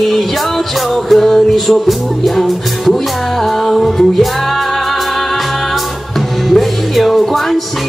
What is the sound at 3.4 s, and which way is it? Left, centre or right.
Music, centre.